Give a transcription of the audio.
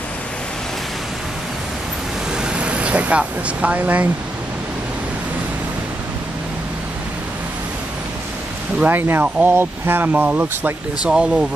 Check out the skyline. Right now, all Panama looks like this all over.